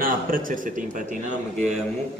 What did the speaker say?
அப்பரச்சர் setting பார்த்தீங்கன்னா நமக்கு move.